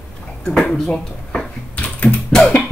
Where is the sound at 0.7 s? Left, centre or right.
Centre.